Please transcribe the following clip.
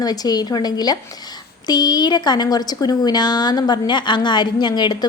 വെച്ച് കഴിഞ്ഞിട്ടുണ്ടെങ്കിൽ തീരെ കനം കുറച്ച് കുനുകുനാന്നും പറഞ്ഞ് അങ്ങ് അരിഞ്ഞങ്ങ് എടുത്ത്.